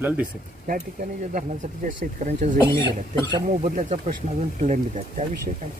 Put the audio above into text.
आपल्याला दिसेल. या ठिकाणी ज्या धरणासाठी ज्या शेतकऱ्यांच्या जमिनी गेल्या त्यांच्या मोबदल्याचा प्रश्न अजून प्रलंबित आहे, त्याविषयी काय?